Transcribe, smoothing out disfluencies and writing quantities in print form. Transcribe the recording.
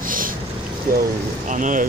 So I know.